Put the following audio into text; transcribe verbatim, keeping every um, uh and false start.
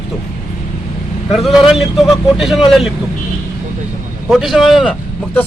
निघतो? कर्जदाराला निघतो का कोटेशनवाल्याला निघतो? कोटेशनवाल्याला. मग तसं.